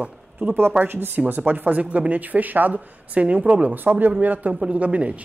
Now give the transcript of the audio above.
Tudo pela parte de cima. Você pode fazer com o gabinete fechado sem nenhum problema. Só abrir a primeira tampa ali do gabinete.